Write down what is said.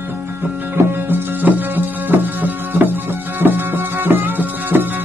(no speech)